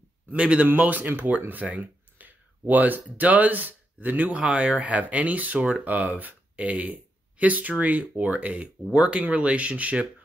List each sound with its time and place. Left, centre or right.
0.4 s speech: right
0.7 s speech: right
8.9 s speech: centre